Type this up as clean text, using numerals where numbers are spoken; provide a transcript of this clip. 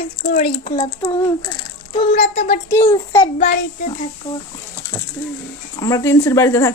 গরিব না, তোমরা তো আবার টিন সেট বাড়িতে থাকো। আমরা টিনসের বাড়িতে থাকি।